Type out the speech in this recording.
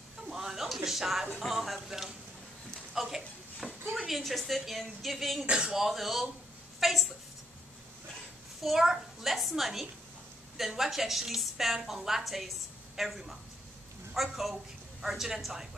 Come on, don't be shy. We all have them. Okay, who would be interested in giving this wall a little facelift for less money than what you actually spend on lattes every month, or Coke, or gin and tonic?